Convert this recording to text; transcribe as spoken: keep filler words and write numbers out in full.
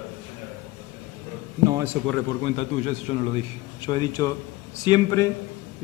No, eso corre por cuenta tuya, eso yo no lo dije. Yo he dicho siempre.